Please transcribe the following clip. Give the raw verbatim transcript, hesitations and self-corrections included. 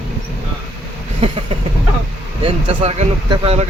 यांच्यासारखं नुकत्या खायला.